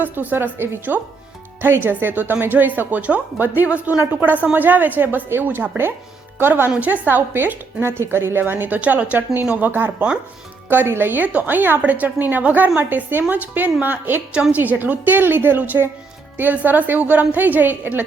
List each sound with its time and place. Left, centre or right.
0.0 s a woman's voice: right
8.8 s a woman's voice: right
9.6 s a woman's voice: right